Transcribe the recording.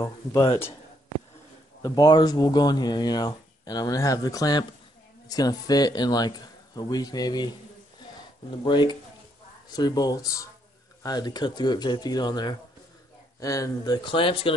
But the bars will go in here, you know, and I'm gonna have the clamp. It's gonna fit in like a week maybe. In the brake, 3 bolts. I had to cut the grip tape to get on there. And the clamp's gonna